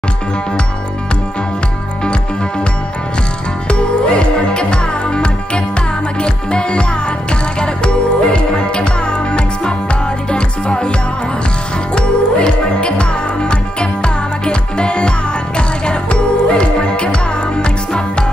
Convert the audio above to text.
Ooh, ma che va, ma che va, ma che bella. Gotta get it. Ooh, ma che va, makes my body dance for ya. Ooh, ma che va, ma che va, ma che bella. Gotta get it. Ooh, ma che va, makes my body.